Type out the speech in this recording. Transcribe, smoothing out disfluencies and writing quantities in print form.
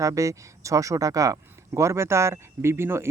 হিসাবে 600 টাকা। গড়বেতার বিভিন্ন।